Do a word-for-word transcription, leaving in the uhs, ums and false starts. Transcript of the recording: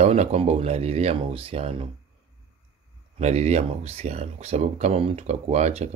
Naona kwamba unalilia mahusiano, unalilia mahusiano kwa sababu kama mtu kakuacha.